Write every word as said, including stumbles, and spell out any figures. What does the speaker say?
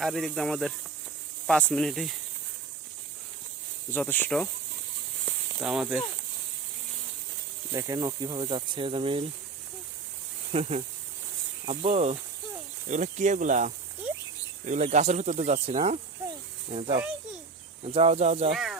আর এদিক দিয়ে আমাদের পাঁচ মিনিটই যথেষ্ট। তা আমাদের দেখেন ও কিভাবে যাচ্ছে জামিল। আব্বু, এগুলো কি? এগুলা এগুলা গাছের ভিতর দিয়ে যাচ্ছি না? হ্যাঁ, যাও যাও যাও যাও।